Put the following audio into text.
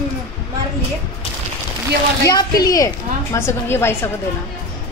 हमारे लिए। ये वाला। ये आपके लिए। मासा को ये भाई साहब को देना।